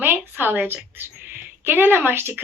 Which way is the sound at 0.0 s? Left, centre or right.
Right.